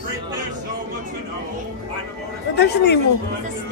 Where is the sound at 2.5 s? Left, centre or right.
Left.